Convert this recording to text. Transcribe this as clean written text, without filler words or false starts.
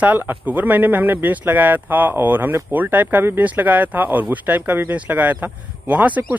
साल अक्टूबर महीने में हमने बीन्स लगाया था और हमने पोल टाइप का भी बीन्स लगाया था और बुश टाइप का भी बीन्स लगाया था। वहाँ से कुछ